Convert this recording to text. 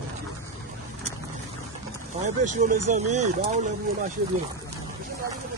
Pa anpeche yo mezanmi, ba yo lè pou yo mache byen.